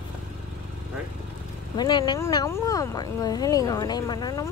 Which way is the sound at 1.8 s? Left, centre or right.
Centre.